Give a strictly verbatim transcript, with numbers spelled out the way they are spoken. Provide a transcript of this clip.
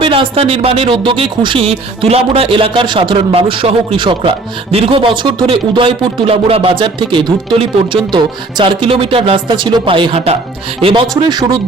রাস্তা নির্মাণের উদ্যোগে খুশি তুলামুড়া এলাকার সাধারণ মানুষ সহ কৃষকরা। দীর্ঘ বছর ধরে উদয়পুর তুলামুড়া বাজার থেকে ধূপতলি পর্যন্ত চার কিলোমিটার রাস্তা ছিল পায়ে হাঁটা। এবছরের শুরুর।